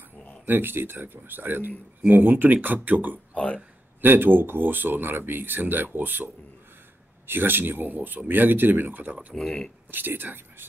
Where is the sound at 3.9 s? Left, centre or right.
Right.